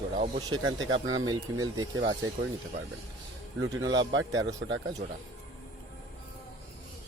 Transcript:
জোড়া। অবশ্যই এখান থেকে আপনারা মেল ফিমেল দেখে বাছাই করে নিতে পারবেন। লুটিনো লাভবার্ড 1300 টাকা জোড়া।